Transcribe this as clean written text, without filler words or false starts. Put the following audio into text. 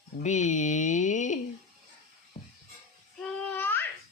B.